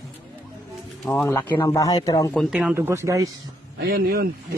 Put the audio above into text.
Oh, ang laki ng bahay pero ang kunti ng dugos, guys. Ayun, yun.